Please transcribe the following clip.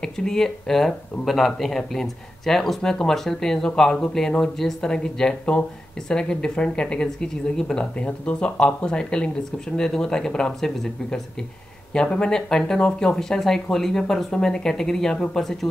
Actually ये बनाते हैं प्लेन्स, चाहे उसमें कमर्शियल प्लेन्स हो, कार्गो प्लेन हो, जिस तरह की जेट हो, इस तरह के डिफरेंट कैटेगरीज की चीज़ें की बनाते हैं। तो दोस्तों आपको साइट का लिंक डिस्क्रिप्शन में दे दूंगा ताकि आप आराम से विजिट भी कर सकें। यहाँ पे मैंने एंटोनोव की ऑफिशियल साइट खोली हुई है, पर उसमें मैंने कैटेगरी यहाँ पे ऊपर से चूज।